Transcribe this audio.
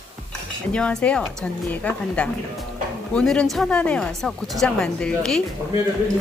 안녕하세요. 전미애가 간다. 오늘은 천안에 와서 고추장 만들기.